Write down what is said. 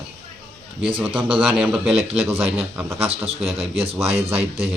BSF তো আমরা জানি, আমরা বেলেগ টেলেগও যাই না, আমরা কাজ টাজ করে খাই। বিএসএফ আয়ে যাই দেখে।